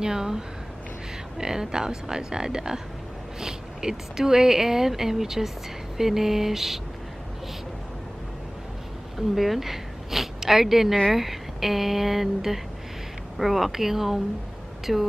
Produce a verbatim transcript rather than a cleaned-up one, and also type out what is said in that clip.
Nyo. Ayan ang tao sa kalsada. It's two A M and we just finished, ano ba yun? Our dinner and we're walking home to